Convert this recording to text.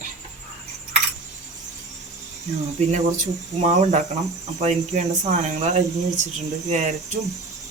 പിന്നെ കുറച്ച് ഉപ്പുമാവ് ഉണ്ടാക്കണം. അപ്പോൾ എനിക്ക് വേണ്ട സാധനങ്ങൾ അരിഞ്ഞ് വെച്ചിട്ടുണ്ട്. ക്യാരറ്റും.